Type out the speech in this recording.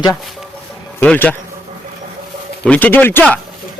വിളിച്ചാ വിളിച്ചാ വിളിച്ചാ വിളിച്ചാ.